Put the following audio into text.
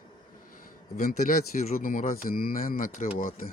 Вентиляцію в жодному разі не накривати.